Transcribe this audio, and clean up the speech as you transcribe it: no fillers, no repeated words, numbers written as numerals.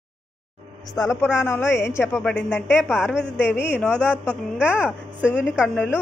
స్థల పురాణంలో ఏం చెప్పబడిందంటే, పార్వతీదేవి వినోదాత్మకంగా శివుని కన్నులు.